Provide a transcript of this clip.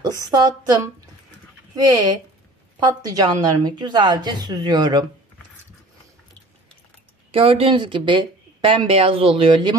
Islattım ve patlıcanlarımı güzelce süzüyorum. Gördüğünüz gibi bembeyaz oluyor.